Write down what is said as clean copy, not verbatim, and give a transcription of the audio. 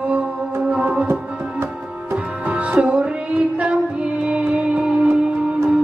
Sonreí también.